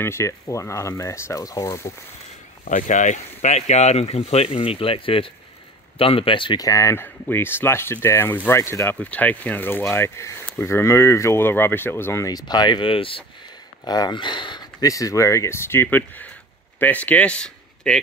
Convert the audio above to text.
Finish it. What an utter mess. That was horrible. Okay, back garden completely neglected. Done the best we can. We slashed it down, we've raked it up, we've taken it away, we've removed all the rubbish that was on these pavers. This is where it gets stupid. Best guess, air